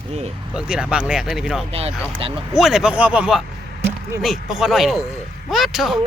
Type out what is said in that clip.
นี่ เบิ่งที่ละบั้งแรกเลยนี่พี่น้อง เอา จันเนาะ อุ้ย ได้ปลาคอพร้อมบ่ นี่ปลาคอน้อยนี่ วัดเถอะ